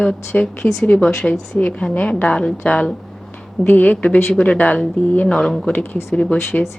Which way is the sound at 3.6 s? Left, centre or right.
Left.